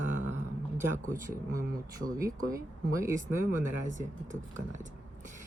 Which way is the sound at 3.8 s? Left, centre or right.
Right.